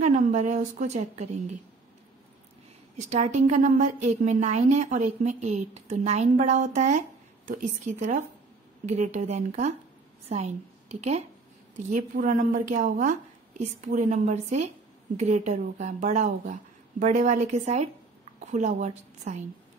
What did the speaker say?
का नंबर है उसको चेक करेंगे। स्टार्टिंग का नंबर एक में 9 है और एक में 8, तो 9 बड़ा होता है तो इसकी तरफ ग्रेटर देन का साइन, ठीक है। तो ये पूरा नंबर क्या होगा, इस पूरे नंबर से ग्रेटर होगा, बड़ा होगा, बड़े वाले के साइड खुला हुआ साइन।